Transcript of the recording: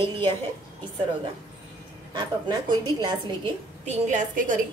लिया है इस तरह का। आप अपना कोई भी ग्लास लेके 3 ग्लास के करीब।